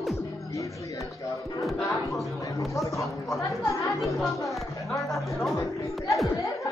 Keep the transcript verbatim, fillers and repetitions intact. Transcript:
Easily edge guard. That's the Abby cover. No, that's not. Yes, it is.